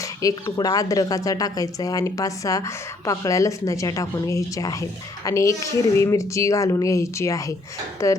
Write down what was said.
एक तुकडा अद्रकाचा टाकायचा आहे आणि 5-6 पाकळ्या लसणाच्या टाकून घ्यायच्या आहेत आणि एक हिरवी मिरची घालून घ्यायची आहे. तर.